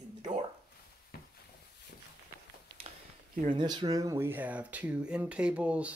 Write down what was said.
In the door. Here in this room, we have two end tables.